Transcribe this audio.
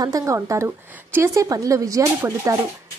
ప్రశాంతంగా ఉంటారు. చేసే పనిలో విజయాన్ని పొందుతారు.